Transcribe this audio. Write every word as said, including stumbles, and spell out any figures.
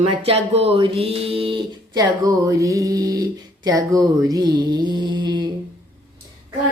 ചകോരി ചകോരി ചകോരി.